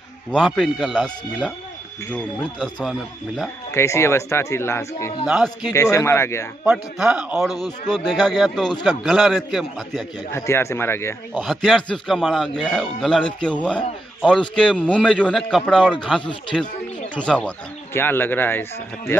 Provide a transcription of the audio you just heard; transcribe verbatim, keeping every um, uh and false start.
वहाँ पे इनका लाश मिला, जो मृत अवस्था में मिला। कैसी अवस्था थी लाश की? लाश की जो है मारा गया, पट था और उसको देखा गया तो उसका गला रेत के हत्या किया गया, हथियार से मारा गया और हथियार से उसका मारा गया है, गला रेत के हुआ है। और उसके मुंह में जो है ना कपड़ा और घास उस ठुसा हुआ था। क्या लग रहा है इस हत्या?